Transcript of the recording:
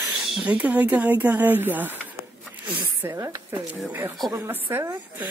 רגע, רגע, רגע, רגע. איזה סרט? איך קוראים לסרט?